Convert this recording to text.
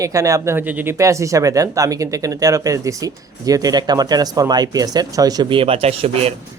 এখানে আপনি হচ্ছে যদি প্যাচ হিসাবে দেন, তো আমি কিন্তু এখানে 13 প্যাচ দিছি, যেহেতু এটা একটা আমার ট্রান্সফর্মার আইপিএস এর 600 বিএ বা 400 বিএর।